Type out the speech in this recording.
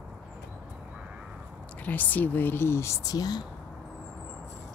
Красивые листья.